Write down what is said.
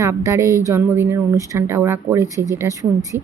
আবদারে এই জন্মদিনের অনুষ্ঠানটা ওরা করেছে, যেটা শুনছি।